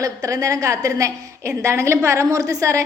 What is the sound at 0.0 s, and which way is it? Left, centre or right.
A woman's voice, right.